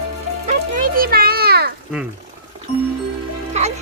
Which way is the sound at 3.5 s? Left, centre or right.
Right.